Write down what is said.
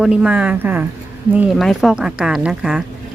นิมาค่ะ นี่ไม้ฟอกอากาศนะคะ